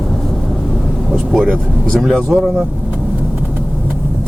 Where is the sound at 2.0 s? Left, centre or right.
Centre.